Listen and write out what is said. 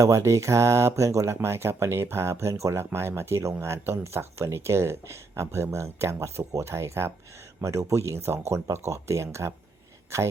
สวัสดีครับเพื่อนคนรักไม้ครับวันนี้พาเพื่อนคนรักไม้มาที่โรงงานต้นสักเฟอร์นิเจอร์อำเภอเมืองจังหวัดสุโขทัยครับ มาดูผู้หญิงสองคนประกอบเตียงครับ ใคร